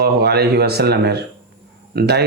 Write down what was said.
আলাইহি ওয়াসাল্লামের।